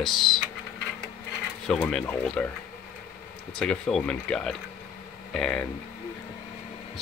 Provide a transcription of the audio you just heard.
This filament holder. It's like a filament guide, and it's